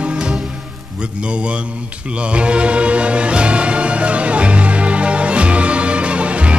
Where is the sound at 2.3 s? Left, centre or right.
Right.